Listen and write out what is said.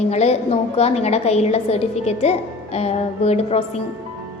നിങ്ങൾ നോക്കുക, നിങ്ങളുടെ കയ്യിലുള്ള certificate word processing.